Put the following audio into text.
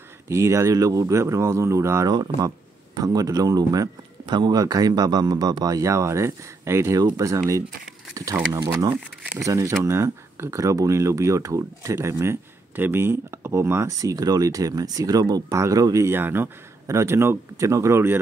ဒီရေဓာလေးလုပ်ဖို့အတွက် ပထမဆုံးလိုတာကတော့ ဒီမှာဖန်ခွက်တစ်လုံးလိုမယ်။ ဖန်ခွက်ကဂိုင်းပါပါမပါပါရပါတယ်။ အဲ့ဒီထဲကို ပတ်စံလေးတစ်ထောင်တန်ပေါ့နော်။ ပတ်စံလေးတစ်ထောင်တန် ကတော့ပုံလေးလုပ်ပြီးတော့ ထိုးထည့်လိုက်မယ်။ ထည့်ပြီး အပေါ်မှာစီကတော့လေးထည့်မယ်။ စီကတော့မဟုတ် ဘာကတော့ဖြစ်ရနော်။ အဲ့တော့ ကျွန်တော်ကတော့လေး။